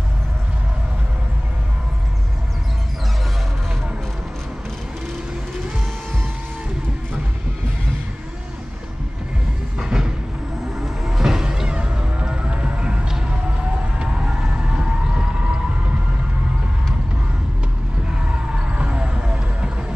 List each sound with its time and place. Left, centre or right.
9.8 s music: centre
11.1 s music: centre; by 13.0 s right
13.9 s siren: right
18.0 s a sound: right